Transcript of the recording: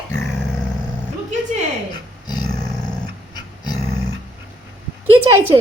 কি চাইছে?